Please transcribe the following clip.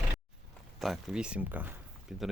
Так, вісімка.